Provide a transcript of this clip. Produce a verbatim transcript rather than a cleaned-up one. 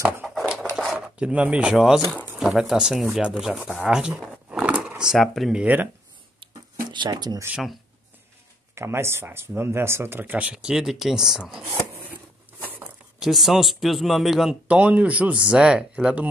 Aqui do meu amigo Josa, já vai estar sendo enviada hoje à tarde. Essa é a primeira. Deixar aqui no chão, fica mais fácil. Vamos ver essa outra caixa aqui de quem são. Aqui são os pios do meu amigo Antônio José. Ele é do